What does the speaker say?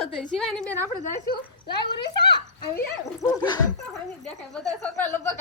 તો શિવાની બેન, આપણે જઈશું. લાય ઉરીસા, આવી આવ. દેખાય બધા છોકરા લગભગ.